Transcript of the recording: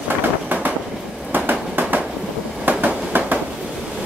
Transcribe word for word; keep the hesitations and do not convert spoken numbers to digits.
(no speech)